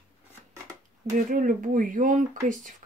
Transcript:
Беру любую емкость, в